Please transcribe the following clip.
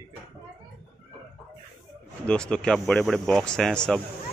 दोस्तों क्या बड़े बड़े बॉक्स हैं सब।